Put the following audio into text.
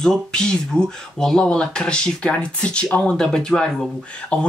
زۆر پیس بوو، والله کڕشیف کە، ینی چرچی ئەوەندە بە دیواریوە بوو.